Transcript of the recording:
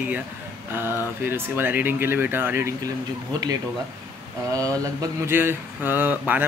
गया। फिर उसके बाद एडिटिंग के लिए बैठा। एडिटिंग के लिए मुझे बहुत लेट होगा, लगभग मुझे 12।